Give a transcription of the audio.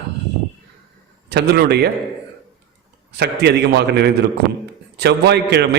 சந்திரனுடைய சக்தி அதிகமாக நிறைந்திருக்கும். செவ்வாய்க்கிழமை.